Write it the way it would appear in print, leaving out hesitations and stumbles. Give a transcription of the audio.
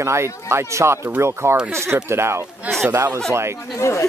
And I chopped a real car and stripped it out. So that was like.